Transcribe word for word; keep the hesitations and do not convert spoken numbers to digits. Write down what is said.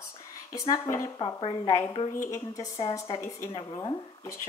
It's not really proper library in the sense that it's in a room. It's